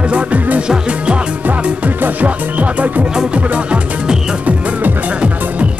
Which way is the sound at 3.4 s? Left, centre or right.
Right.